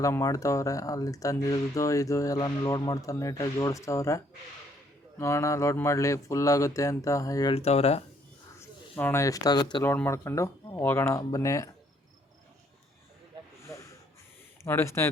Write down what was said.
ಎಲ್ಲ ಮಾಡ್ತಾವ್ರೆ. ಅಲ್ಲಿ ತಂದಿದ್ದು ಇದು ಎಲ್ಲ ಲೋಡ್ ಮಾಡ್ತಾರೆ, ನೀಟಾಗಿ ಜೋಡಿಸ್ತವ್ರೆ. ನೋಡೋಣ, ಲೋಡ್ ಮಾಡಲಿ, ಫುಲ್ ಆಗುತ್ತೆ ಅಂತ ಹೇಳ್ತವ್ರೆ. ನೋಡೋಣ ಎಷ್ಟಾಗುತ್ತೆ, ಲೋಡ್ ಮಾಡ್ಕೊಂಡು ಹೋಗೋಣ ಬನ್ನಿ. ನೋಡಿ ಸ್ನೇಹಿತರೆ.